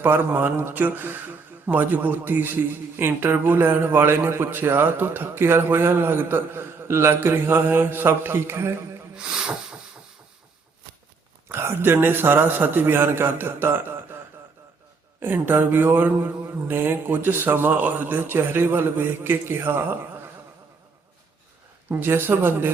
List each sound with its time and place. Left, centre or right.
0.0 s speech: right
9.1 s speech: centre
11.4 s speech: right
15.2 s speech: right
21.8 s speech: right